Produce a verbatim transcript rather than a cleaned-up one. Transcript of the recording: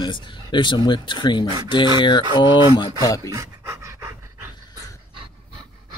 There's some whipped cream right there. Oh, my puppy.